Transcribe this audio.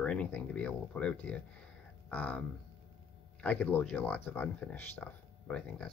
Or anything to be able to put out to you. I could load you lots of unfinished stuff, but I think that's